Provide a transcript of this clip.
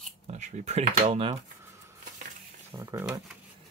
That should be pretty dull now. Let's have a quick look.